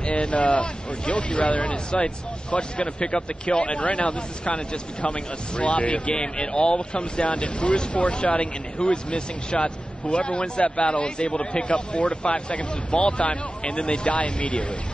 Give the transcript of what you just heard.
And or Gilkey rather, in his sights. Clutch is going to pick up the kill, and right now this is kind of just becoming a sloppy game. It all comes down to who is four-shotting and who is missing shots. Whoever wins that battle is able to pick up 4 to 5 seconds of ball time, and then they die immediately.